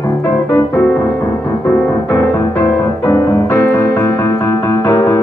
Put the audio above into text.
(no speech)